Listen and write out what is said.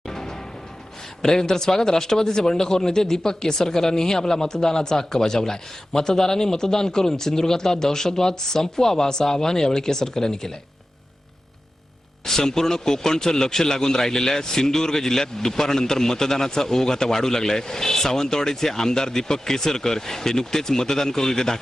ब्रेकनंतर स्वागत. राष्ट्रवादीचे बंडखोर नेते दीपक केसरकरांनीही आपला मतदानाचा हक्क बजावलाय. मतदारांनी मतदान करून सिंधुदुर्गातला दहशतवाद संपवावा असं आवाहन यावेळी केसरकर यांनी केलंय. संपूर्ण कोकणचं लक्ष लागून राहिलेल्या सिंधुदुर्ग जिल्ह्यात दुपारनंतर मतदानाचा ओघ आता वाढू लागलाय. सावंतवाडीचे आमदार दीपक केसरकर हे नुकतेच मतदान करून इथे.